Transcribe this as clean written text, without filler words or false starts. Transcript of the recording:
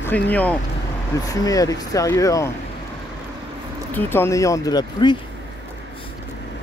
Feignant de fumer à l'extérieur tout en ayant de la pluie.